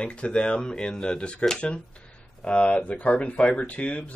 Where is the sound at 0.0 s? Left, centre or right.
Left.